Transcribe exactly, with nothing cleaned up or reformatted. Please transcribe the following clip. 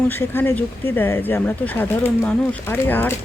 সেখানে যুক্তি দেয় যে আমরা তো সাধারণ মানুষ, আরে আর।